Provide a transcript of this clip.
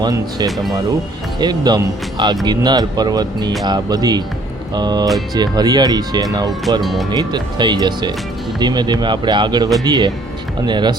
મન છે તમારું એકદમ આ ગિરનાર પર્વતની આ બધી જે હરિયાળી છે એના ઉપર મોહિત થઈ જશે. ધીમે ધીમે આપણે આગળ વધીએ અને.